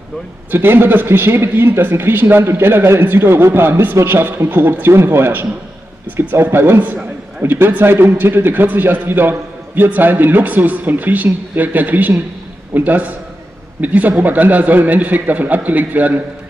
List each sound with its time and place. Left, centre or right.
0.5 s a man's voice: right